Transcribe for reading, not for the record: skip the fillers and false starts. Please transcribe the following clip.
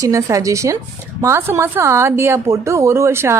சின்ன சஜஷன், மாதம் மாதம் ஆர்டியாக போட்டு ஒரு வருஷம்.